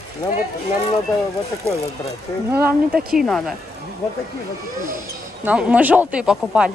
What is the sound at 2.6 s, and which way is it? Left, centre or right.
Speech, centre.